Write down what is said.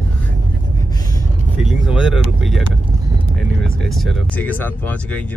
Feeling समझ रहे हो रुपया का। एनीवेज गाइस चलो इसी के साथ पहुंच गए।